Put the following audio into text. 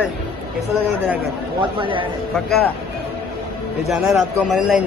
कैसा लगा इधर आकर? बहुत मजा आया। पक्का? ये जाना है रात को मरीन लाइन।